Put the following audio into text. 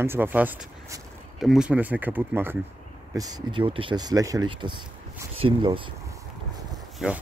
Aber fast, da muss man das nicht kaputt machen. Das ist idiotisch, das ist lächerlich, das ist sinnlos. Ja.